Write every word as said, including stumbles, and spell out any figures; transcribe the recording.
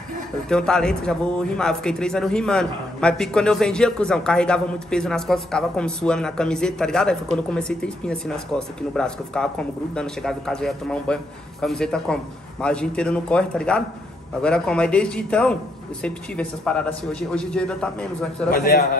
Eu tenho talento, já vou rimar. Eu fiquei três anos rimando. Mas pique quando eu vendia, cuzão, carregava muito peso nas costas, ficava como suando na camiseta, tá ligado? Aí foi quando eu comecei a ter espinha assim nas costas, aqui no braço, que eu ficava como grudando, chegava em casa, eu ia tomar um banho, camiseta como? Mas o dia inteiro no corre, tá ligado? Agora como? Aí desde então, eu sempre tive essas paradas assim. Hoje, hoje em dia ainda tá menos, antes era Mas é.